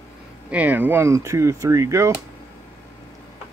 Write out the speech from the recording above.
And 1, 2, 3, go.